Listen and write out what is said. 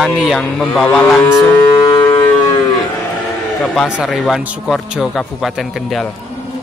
Yang membawa langsung ke Pasar Hewan Sukorejo, Kabupaten Kendal.